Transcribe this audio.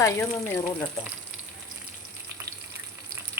കൈയൊന്നും നീറൂല കേട്ടോ.